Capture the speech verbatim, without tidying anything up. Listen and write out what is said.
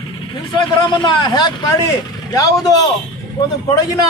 ಇನ್ಸ್ಟಾಗ್ರಾಮನ್ನು hack ಮಾಡಿ ಯಾವುದೋ ಒಂದು ಕೊಡಗಿನ.